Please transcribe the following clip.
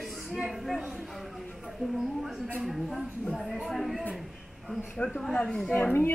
Eu tuve na A miña.